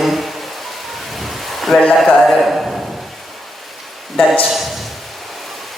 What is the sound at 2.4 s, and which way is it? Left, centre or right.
Speech, centre.